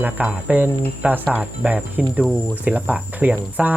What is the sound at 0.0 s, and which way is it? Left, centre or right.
Speech, right.